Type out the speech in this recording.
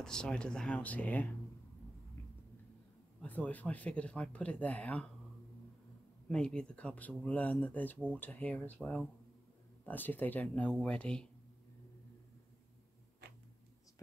The side of the house here. I thought if I put it there, maybe the cubs will learn that there's water here as well. That's if they don't know already.